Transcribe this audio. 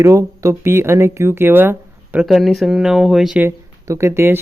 તો પી અને ક્યુ કેવા પ્રકારની સંજ્ઞાઓ હોય છે? તો કે તે.